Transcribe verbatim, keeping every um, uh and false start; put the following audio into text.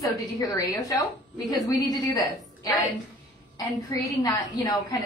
So did you hear the radio show? Because we need to do this. And, and creating that, you know, kind of.